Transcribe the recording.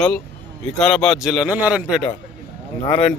Vikarabad జిల్లానా Narayanpet? Narayana.